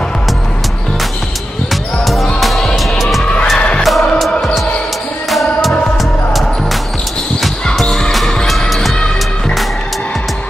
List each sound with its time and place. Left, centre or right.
2.4 s music: centre
3.5 s music: centre
3.8 s music: centre
5.3 s music: centre
7.7 s music: centre